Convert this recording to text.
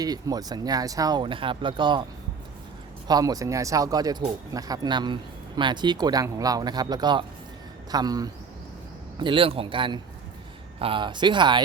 หมดสัญญาเช่านะครับ แล้วก็ พอหมดสัญญาเช่าก็จะถูกนะครับนำมาที่โกดังของเรานะครับ แล้วก็ ทำ ในเรื่องของการ ซื้อขาย